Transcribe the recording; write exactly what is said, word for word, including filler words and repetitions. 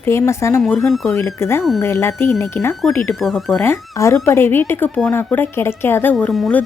ஃபேமஸான முருகன் கோவிலுக்கு தான் உங்கள் எல்லாத்தையும் இன்றைக்கி நான் கூட்டிகிட்டு போக போகிறேன். அறுபடை வீட்டுக்கு போனால் கூட கிடைக்காத ஒரு முழு.